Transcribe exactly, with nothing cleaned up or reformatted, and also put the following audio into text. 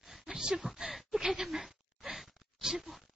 师傅，你开开门！师傅。